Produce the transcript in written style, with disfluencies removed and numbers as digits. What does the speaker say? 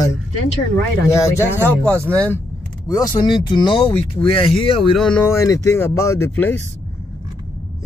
Then turn right onto Wick Yeah, just help Avenue. us, man. We also need to know. We are here. We don't know anything about the place.